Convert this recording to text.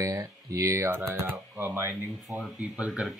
हैं। ये आ रहा है आपका mining for people करके।